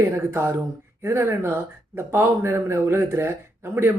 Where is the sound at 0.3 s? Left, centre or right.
Right.